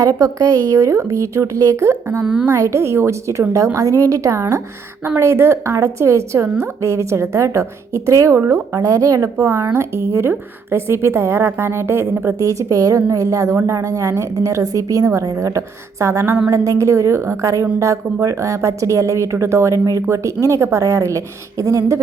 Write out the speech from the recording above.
അരപ്പൊക്കെ ഈ ഒരു ബീറ്റ്റൂട്ടിലേക്ക് നന്നായിട്ട് യോജിച്ചിട്ടുണ്ടാകും. അതിന് വേണ്ടിയിട്ടാണ് നമ്മളിത് അടച്ച് വെച്ചൊന്ന് വേവിച്ചെടുത്തത് കേട്ടോ. ഇത്രയേ ഉള്ളൂ. വളരെ എളുപ്പമാണ് ഈ ഒരു റെസിപ്പി തയ്യാറാക്കാനായിട്ട്. ഇതിന് പ്രത്യേകിച്ച് പേരൊന്നുമില്ല, അതുകൊണ്ടാണ് ഞാൻ ഇതിന് റെസിപ്പി എന്ന് പറയുന്നത് കേട്ടോ. സാധാരണ നമ്മൾ എന്തെങ്കിലും ഒരു കറി ഉണ്ടാക്കുമ്പോൾ പച്ചടി അല്ലെ ബീറ്റ്റൂട്ട് തോരൻ, മെഴുക്കുവരട്ടി ഇങ്ങനെയൊക്കെ പറയാറില്ലേ. ഇതിനെന്ത്